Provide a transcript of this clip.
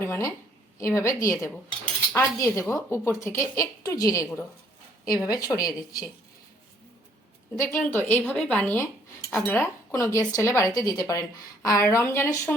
পরিমাণে এইভাবে দিয়ে দেব। আর দিয়ে দেব উপর থেকে একটু জিরে গুঁড়ো, এইভাবে ছড়িয়ে দিচ্ছি। দেখলেন তো, এইভাবে বানিয়ে আপনারা কোনো গেস্ট এলে বাড়িতে দিতে পারেন। আর রমজানের সময়।